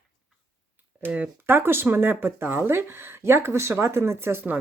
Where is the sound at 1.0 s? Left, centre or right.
Right.